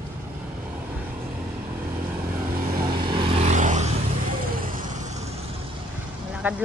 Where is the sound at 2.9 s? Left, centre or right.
Centre.